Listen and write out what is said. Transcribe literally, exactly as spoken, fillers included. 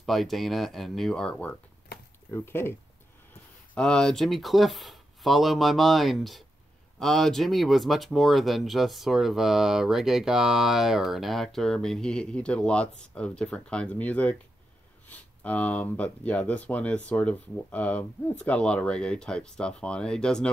By Dana and new artwork. Okay. Uh, Jimmy Cliff, Follow My Mind. Uh, Jimmy was much more than just sort of a reggae guy or an actor. I mean, he, he did lots of different kinds of music. Um, but yeah, this one is sort of, uh, it's got a lot of reggae type stuff on it. He does know.